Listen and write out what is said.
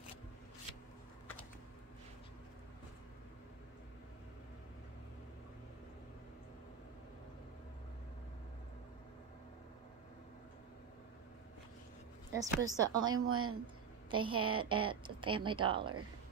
This was the only one they had at the Family Dollar.